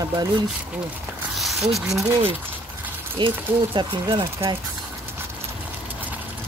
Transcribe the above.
Baloli sikoyo po jumbo oyo ekota mpenza na kati.